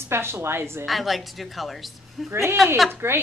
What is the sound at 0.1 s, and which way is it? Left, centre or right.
Speech, right.